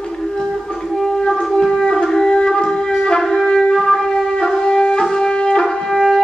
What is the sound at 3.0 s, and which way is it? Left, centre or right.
Wind instrument, centre.